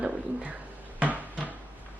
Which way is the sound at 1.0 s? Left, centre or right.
Right.